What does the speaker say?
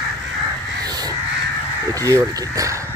एक ये वाली।